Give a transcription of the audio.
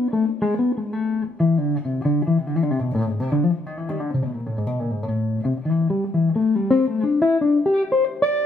(no speech)